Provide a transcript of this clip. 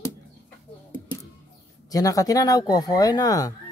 Jena katina nau kofo ena.